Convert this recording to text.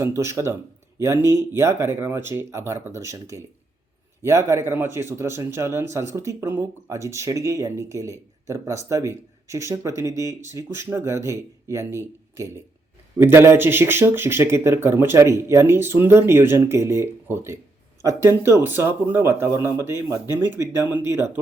संतोष कदम यांनी या कार्यक्रमाचे आभार प्रदर्शन केले. या कार्यक्रमाचे सूत्रसंचालन सांस्कृतिक प्रमुख अजित शेडगे यांनी केले, तर प्रास्ताविक शिक्षक प्रतिनिधी श्रीकृष्ण गर्धे यांनी केले. विद्यालयाचे शिक्षक, शिक्षकेतर कर्मचारी यांनी सुंदर नियोजन केले होते. अत्यंत उत्साहपूर्ण वातावरणामध्ये माध्यमिक विद्यामंदिर.